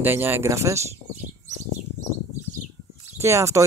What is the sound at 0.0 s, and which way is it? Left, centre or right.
Speech, right.